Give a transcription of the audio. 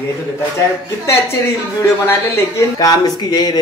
यही तो रहता है, चाहे कितने अच्छे रील वीडियो बना ले, लेकिन काम इसकी यही।